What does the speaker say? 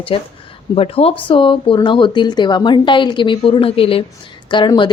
But hope so पूर्ण होतील तेव्हा म्हणता येईल की मी पूर्ण केले, कारण मध्ये.